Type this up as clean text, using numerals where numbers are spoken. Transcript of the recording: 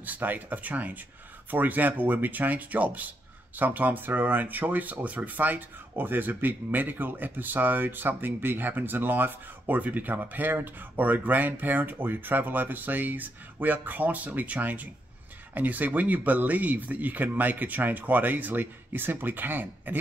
State of change. For example, when we change jobs, sometimes through our own choice or through fate, or if there's a big medical episode, something big happens in life, or if you become a parent or a grandparent or you travel overseas, we are constantly changing. And you see, when you believe that you can make a change quite easily, you simply can. And